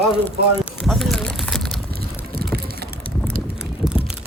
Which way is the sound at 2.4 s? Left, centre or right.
Right.